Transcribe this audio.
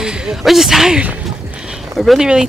We're just tired. We're really, really